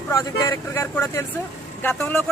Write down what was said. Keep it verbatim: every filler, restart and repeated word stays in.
Project director గారు కూడా తెలుసు. గతంలో.